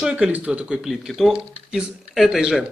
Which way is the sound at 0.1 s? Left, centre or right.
Right.